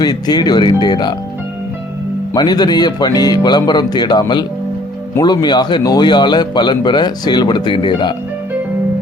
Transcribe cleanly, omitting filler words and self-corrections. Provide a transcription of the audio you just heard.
தேடி வருகின்றேனா? மனிதநேய பணி விளம்பரம் தேடாமல் முழுமையாக நோயாள பலன் பெற செயல்படுத்துகின்றேனா?